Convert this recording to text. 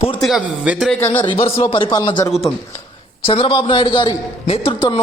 పూర్తిగా వ్యతిరేకంగా రివర్స్లో పరిపాలన జరుగుతుంది. చంద్రబాబు నాయుడు గారి నేతృత్వంలో.